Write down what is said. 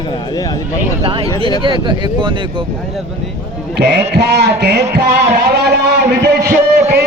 దీనికే ఎక్కువ ఉంది కోపు. కేక కేక రావాలా విజయ్.